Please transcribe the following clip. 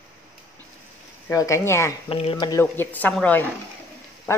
Rồi cả nhà, mình luộc vịt xong rồi.